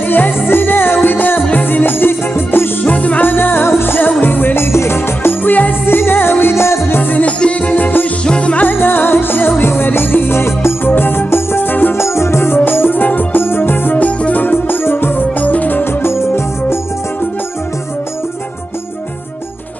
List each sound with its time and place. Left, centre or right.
0.1 s music: left
2.8 s music: left
4.6 s music: left
6.4 s music: left
7.0 s music: left
7.2 s music: left
7.7 s music: left
8.2 s music: centre
8.6 s music: left
12.0 s music: left
13.9 s music: left
15.4 s music: left
15.8 s music: left